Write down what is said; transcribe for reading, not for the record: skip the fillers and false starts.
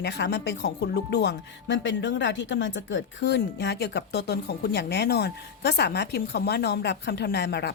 นะคะ มันเป็นของคุณลูกดวง มันเป็นเรื่องราวที่กำลังจะเกิดขึ้นนะคะเกี่ยวกับตัวตนของคุณอย่างแน่นอน ก็สามารถพิมพ์คำว่าน้อมรับคำทำนายมารับ